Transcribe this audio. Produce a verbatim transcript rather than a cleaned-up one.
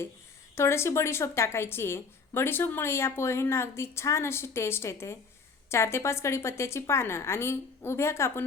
थोडीशी बडीशोप टाकायची आहे. बडीशोपमुळे या पोहेंना अगदी छान अशी टेस्ट येते. चार ते पाच कढीपत्त्याची पानं आणि उभ्या कापून.